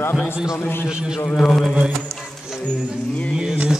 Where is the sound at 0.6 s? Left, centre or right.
Left.